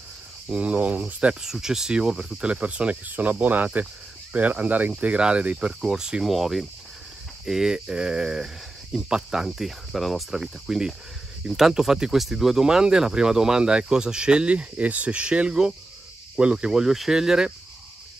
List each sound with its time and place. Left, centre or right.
0.5 s speech: right
1.4 s speech: centre
6.2 s speech: centre